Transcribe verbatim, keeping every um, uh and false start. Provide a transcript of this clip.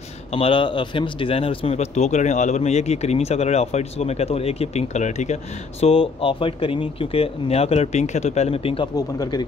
हमारा famous design है। उसमें मेरे पास दो कलर हैं ऑल ओवर में, एक ये क्रीमी सा कलर है ऑफ वाइट जिसको मैं कहता हूँ, और एक ये पिंक कलर है, ठीक है। सो off white creamy, क्योंकि नया कलर पिंक है तो पहले मैं पिंक आपको ओपन करके।